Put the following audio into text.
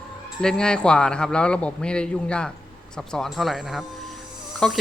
เล่นง่ายกว่านะครับ แล้วระบบไม่ได้ยุ่งยากซับซ้อนเท่าไหร่นะครับ เข้าเก